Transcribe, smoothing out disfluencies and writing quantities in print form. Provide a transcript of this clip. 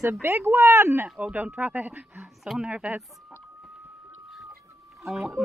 It's a big one! Oh, don't drop it. I'm so nervous. Oh.